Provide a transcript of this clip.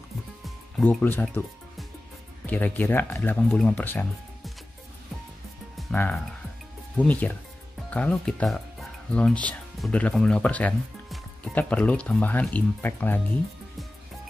21, kira-kira 85%. Nah, gue mikir kalau kita launch udah 85%, kita perlu tambahan impact lagi.